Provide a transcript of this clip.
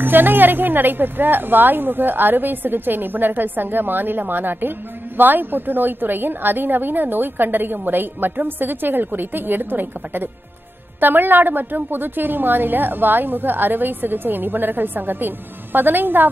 சென்னை அருகே நடைபெற்ற வாய்முக அறுவை சிகிச்சை நிபுணர்கள் சங்க மாநில மாநாட்டில் வாய் புற்றுநோய் துறையின் அதிநவீன நோய் கண்டறியும் முறை மற்றும் சிகிச்சைகள் குறித்து எடுத்துரைக்கப்பட்டது. தமிழ்நாடு மற்றும் புதுச்சேரி மாநில வாய்முக அறுவை சிகிச்சை நிபுணர்கள் சங்கத்தின் 15வது.